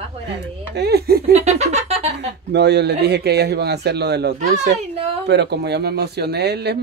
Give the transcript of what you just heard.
Era de él. No, yo les dije que ellas iban a hacer lo de los dulces. Ay, no. Pero como yo me emocioné, les